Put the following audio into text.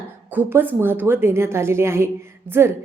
खूपच महत्त्व देण्यात आलेले आहे. जर